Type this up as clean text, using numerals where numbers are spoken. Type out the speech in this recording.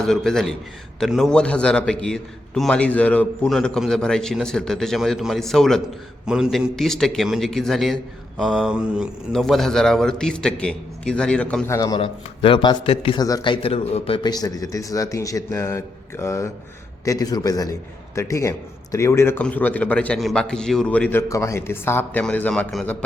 रुपये झाली. तर 90,000पैकी तुम्हाला जर पूर्ण रक्कम जर भरायची नसेल, तर त्याच्यामध्ये तुम्हाला सवलत म्हणून त्यांनी 30%, म्हणजे किती झाले? 90,000वर 30% किती झाली रक्कम सांगा मला. जवळपास 33,000 काहीतरी पैसे झाले, 33,333 रुपये झाले. तर ठीक आहे, तर एवढी रक्कम सुरुवातीला भरायची आणि बाकीची जी उर्वरित रक्कम आहे ते 6 हप्त्यामध्ये जमा करण्याचा.